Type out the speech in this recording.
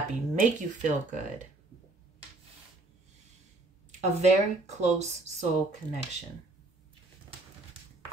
Make you feel good. A very close soul connection.